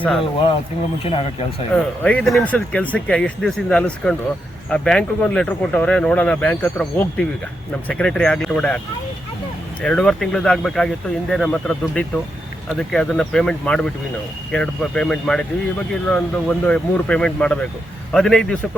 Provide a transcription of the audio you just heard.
ತಿಂಗಳ ಮುಂಚೆನೇ ಆಗೋ ಕೆಲಸ ಇದು. 5 ನಿಮಿಷದ ಕೆಲಸಕ್ಕೆ ಎಷ್ಟು ದಿವಸದಿಂದ ಅಲಿಸ್ಕೊಂಡು ಆ ಬ್ಯಾಂಕಿಗೆ ಒಂದು ಲೆಟ್ರ್ ಕೊಟ್ಟವ್ರೆ. ನೋಡೋಣ, ಬ್ಯಾಂಕ್ ಹತ್ರ ಹೋಗ್ತೀವಿ ಈಗ. ನಮ್ಮ ಸೆಕ್ರೆಟರಿ ಆಗಲಿ ಕೂಡ ಆಗ್ತೀವಿ. 2.5 ತಿಂಗಳದ್ದು ಆಗಬೇಕಾಗಿತ್ತು. ಹಿಂದೆ ನಮ್ಮ ಹತ್ರ ದುಡ್ಡಿತ್ತು, ಅದಕ್ಕೆ ಅದನ್ನು ಪೇಮೆಂಟ್ ಮಾಡಿಬಿಟ್ವಿ ನಾವು. ಎರಡು ಪೇಮೆಂಟ್ ಮಾಡಿದ್ವಿ. ಇವಾಗ ಇನ್ನೊಂದು ಒಂದು ಮೂರು ಪೇಮೆಂಟ್ ಮಾಡಬೇಕು. 15 ದಿವಸಕ್ಕೂ.